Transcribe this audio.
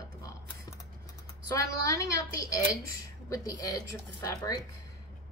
Cut them off. So I'm lining up the edge with the edge of the fabric.